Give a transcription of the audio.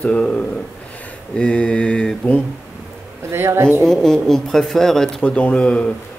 Et bon, D'ailleurs, là, on préfère être dans le.